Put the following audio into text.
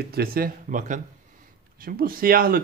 Filtresi bakın. Şimdi bu siyahlık.